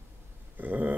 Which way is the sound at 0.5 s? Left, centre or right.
Right.